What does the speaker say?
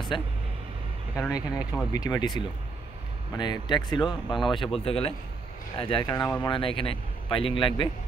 আছে, কারণে এখানে একসময় বিটিমাটি ছিল, মানে ট্যাক্স ছিল বাংলা ভাষায় বলতে গেলে, যার কারণে আমার মনে হয় না এখানে পাইলিং লাগবে।